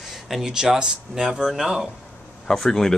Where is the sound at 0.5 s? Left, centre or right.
Centre.